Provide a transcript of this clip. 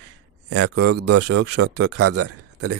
একক, দশক, শতক, হাজার। তাহলে।